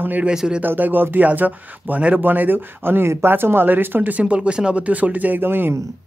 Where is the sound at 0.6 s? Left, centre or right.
Right.